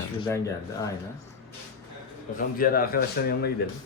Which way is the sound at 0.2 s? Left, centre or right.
Centre.